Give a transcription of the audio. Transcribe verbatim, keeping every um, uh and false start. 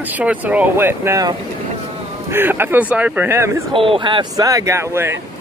Shorts are all wet now. I feel sorry for him. His whole half side got wet.